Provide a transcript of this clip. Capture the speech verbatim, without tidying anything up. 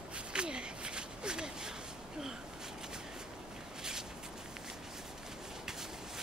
Yeah.